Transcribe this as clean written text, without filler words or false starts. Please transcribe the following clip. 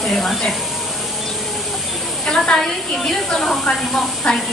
しれません。また、優浜ミルクの他にも最近。